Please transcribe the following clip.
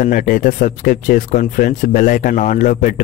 ఉన్నట్టయితే సబ్స్క్రైబ్ చేసుకోండి friends, bell icon ఆన్లో పెట్టు.